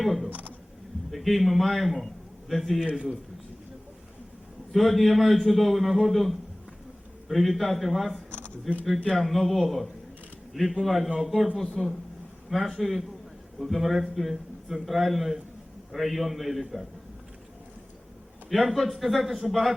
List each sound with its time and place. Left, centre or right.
0.0 s a man's voice: centre
4.7 s a man's voice: centre
8.3 s a sound: left
9.0 s a man's voice: centre
18.4 s a man's voice: centre